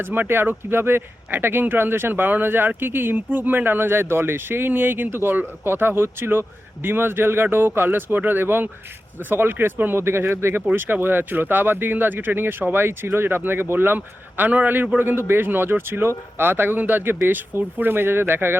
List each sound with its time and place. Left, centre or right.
0.0 s speech: right